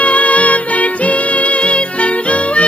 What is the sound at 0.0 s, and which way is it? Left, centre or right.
Music, left.